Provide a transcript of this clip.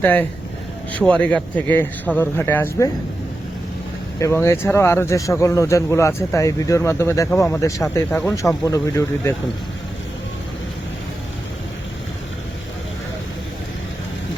সোয়ারিঘাট থেকে সদরঘাটে আসবে। এবং এছাড়াও আরও যে সকল নৌযানগুলো আছে তাই ভিডিওর মাধ্যমে দেখাবো, আমাদের সাথেই থাকুন, সম্পূর্ণ ভিডিওটি দেখুন।